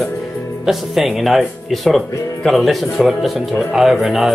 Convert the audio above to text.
That's the thing, you know, you sort of got to listen to it over and over.